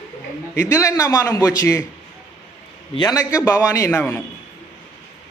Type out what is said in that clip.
இதில் என்ன மானம் போச்சு? எனக்கு பவானி என்ன வேணும்?